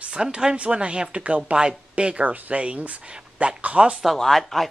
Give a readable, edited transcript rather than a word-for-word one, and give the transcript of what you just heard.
Sometimes when I have to go buy bigger things that cost a lot, I